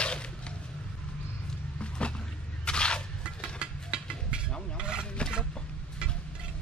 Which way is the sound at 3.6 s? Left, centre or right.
Right.